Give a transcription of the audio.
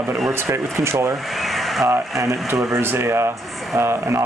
But it works great with controller, and it delivers an